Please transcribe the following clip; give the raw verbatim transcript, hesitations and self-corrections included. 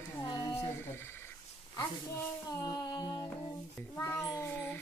ऐसे कर। Bye.